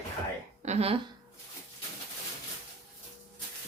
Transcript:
ไข่ อ่าฮะ